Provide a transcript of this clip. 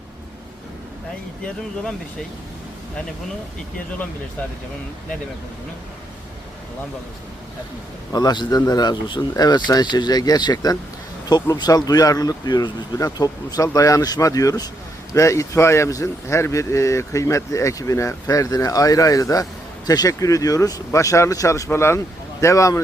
Yani ihtiyacımız olan bir şey. Yani bunu ihtiyacı olan bilir sadece bunun ne demek olduğunu. Allah razı olsun hepimize. Allah sizden de razı olsun. Evet sayın seyirciler, gerçekten toplumsal duyarlılık diyoruz biz buna. Toplumsal dayanışma diyoruz. Ve itfaiyemizin her bir kıymetli ekibine, ferdine ayrı ayrı da teşekkür ediyoruz. Başarılı çalışmaların devamını